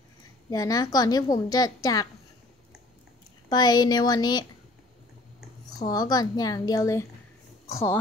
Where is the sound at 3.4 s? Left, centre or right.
Centre.